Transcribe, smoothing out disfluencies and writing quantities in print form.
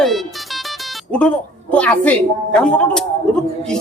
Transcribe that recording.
ওটা তো আছে এখন, ওটা।